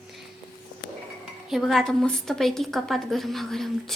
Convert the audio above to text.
हे बघा, आता मस्तपैकी कपात गरमागरम.